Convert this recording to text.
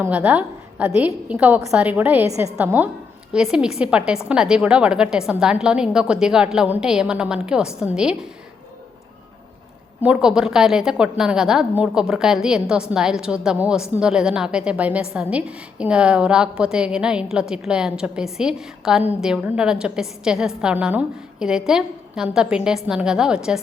కదా, అది ఇంకా ఒకసారి కూడా వేసేస్తాము. వేసి మిక్సీ పట్టేసుకుని అది కూడా వడగట్టేస్తాం. దాంట్లోనే ఇంకా కొద్దిగా అట్లా ఉంటే ఏమన్నా మనకి వస్తుంది. 3 కొబ్బరికాయలు అయితే కొట్టినాను కదా, 3 కొబ్బరికాయలది ఎంత వస్తుంది ఆయిల్ చూద్దాము, వస్తుందో లేదో నాకైతే భయమేస్తుంది. ఇంకా రాకపోతే గిన ఇంట్లో తిట్లు అని చెప్పేసి, కానీ దేవుడు ఉన్నాడని చెప్పేసి చేసేస్తా ఉన్నాను. ఇదైతే అంతా పిండేస్తున్నాను కదా, వచ్చేస్తుంది.